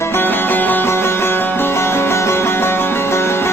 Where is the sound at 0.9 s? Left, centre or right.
Left.